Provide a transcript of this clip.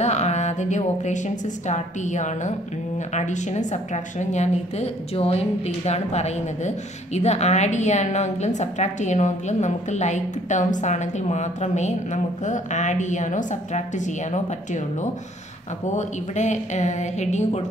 അതിന്റെ operations start ചെയ്യുകയാണ്. അഡീഷനും സബ്ട്രാക്ഷനും ഞാൻ ഇത് ജോയിൻ ചെയ്താണ് പറയുന്നത്. ഇത് ആഡ് ചെയ്യണമെങ്കിലും സബ്ട്രാക്ട് ചെയ്യണമെങ്കിലും നമുക്ക് ലൈക്ക് ടേംസ് ആണെങ്കിൽ മാത്രമേ നമുക്ക് ആഡ് ചെയ്യാനോ സബ്ട്രാക്ട് ചെയ്യാനോ പറ്റുകയുള്ളൂ. അപ്പോൾ ഇവിടെ ഹെഡിങ്.